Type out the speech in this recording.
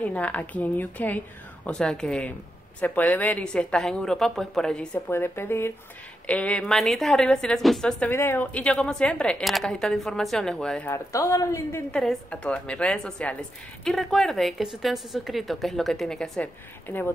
Aquí en UK, o sea que se puede ver, y si estás en Europa, pues por allí se puede pedir. Manitas arriba si les gustó este video, y yo como siempre en la cajita de información les voy a dejar todos los links de interés a todas mis redes sociales. Y recuerde que si usted no se ha suscrito, ¿qué es lo que tiene que hacer? En el botón.